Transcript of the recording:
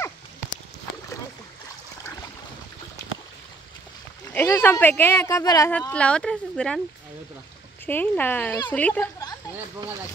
Esas son pequeñas acá, pero la otra es grande. Hay otra. Sí, la azulita. Mira, póngala.